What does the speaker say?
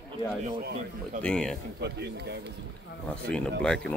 Yeah, I know it came from But then, when I seen the black and